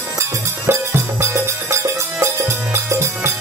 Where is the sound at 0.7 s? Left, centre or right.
Right.